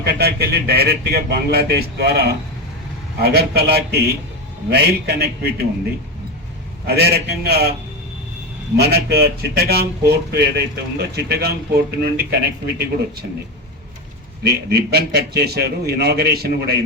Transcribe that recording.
కల్కటాకి వెళ్ళి డైరెక్ట్గా బంగ్లాదేశ్ ద్వారా అగర్తలాకి రైల్ కనెక్టివిటీ ఉంది. అదే రకంగా మనకు చిట్టగాంగ్ పోర్టు ఏదైతే ఉందో చిట్టగాంగ్ పోర్టు నుండి కనెక్టివిటీ కూడా వచ్చింది. రిబ్బన్ కట్ చేశారు, ఇనాగరేషన్ కూడా అయింది.